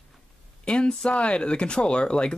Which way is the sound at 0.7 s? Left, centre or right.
Left.